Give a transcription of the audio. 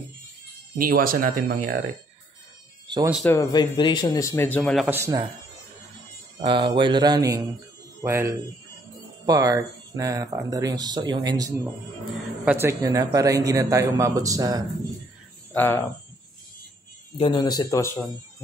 Iniiwasan natin mangyari. So once the vibration is medyo malakas na while running, while park, na nakaandar yung engine mo, pa-check nyo na para hindi na tayo umabot sa ganun na sitwasyon.